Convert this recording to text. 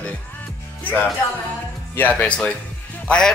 So, yeah, basically. I had.